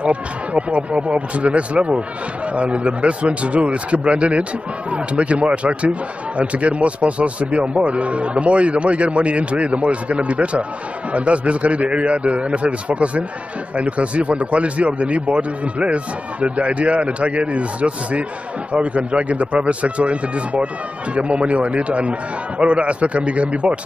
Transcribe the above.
Up, up, up, up, up to the next level. And the best one to do is keep branding it to make it more attractive and to get more sponsors to be on board. The more you get money into it, the more it's going to be better. And that's basically the area the NFF is focusing. And you can see from the quality of the new board in place that the idea and the target is just to see how we can drag in the private sector into this board to get more money on it, and all other aspects can be bought.